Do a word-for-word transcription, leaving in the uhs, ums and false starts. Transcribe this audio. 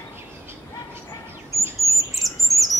(no speech)